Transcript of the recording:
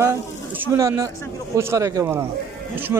3 millionni qo'chqor ekan mana. 3.